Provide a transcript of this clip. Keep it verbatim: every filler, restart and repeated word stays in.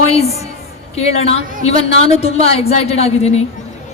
Voice ಕೇಳೋಣ. ಇವನ್ ನಾನು ತುಂಬಾ ಎಕ್ಸೈಟೆಡ್ ಆಗಿದ್ದೀನಿ.